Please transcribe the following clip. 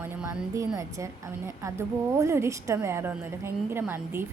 മോന് മന്തി എന്ന് വെച്ചാൽ അവന് അതുപോലൊരു ഇഷ്ടം വേറെ ഒന്നുമില്ല. ഭയങ്കര മന്തി.